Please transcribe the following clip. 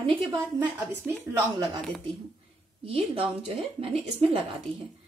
आने के बाद मैं अब इसमें लौंग लगा देती हूँ। ये लौंग जो है मैंने इसमें लगा दी है।